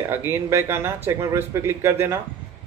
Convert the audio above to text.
Again back आना, check my progress पे click कर देना।